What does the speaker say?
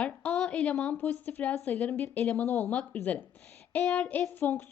A eleman pozitif reel sayıların bir elemanı olmak üzere. Eğer f fonksiyonu